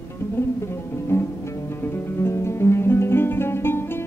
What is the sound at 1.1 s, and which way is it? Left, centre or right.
Music, left.